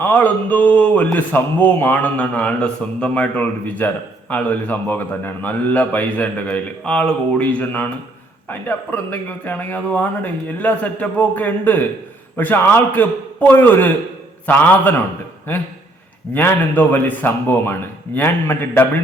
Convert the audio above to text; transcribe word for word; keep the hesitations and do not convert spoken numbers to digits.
ആളെന്തോ വലിയ സംഭവമാണെന്നാണ് ആളുടെ സ്വന്തമായിട്ടുള്ളൊരു വിചാരം. ആൾ വലിയ സംഭവമൊക്കെ തന്നെയാണ്, നല്ല പൈസ ഉണ്ട് കയ്യിൽ, ആള് കോടീശ്വരനാണ്. അതിന്റെ അപ്പുറം എന്തെങ്കിലുമൊക്കെ ആണെങ്കിൽ അത് വേണടേ, എല്ലാ സെറ്റപ്പും ഒക്കെ ഉണ്ട്. പക്ഷെ ആൾക്ക് എപ്പോഴും ഒരു സാധനമുണ്ട്, ഏഹ് ഞാൻ എന്തോ വലിയ സംഭവമാണ്, ഞാൻ മറ്റേ ഡബിൾ.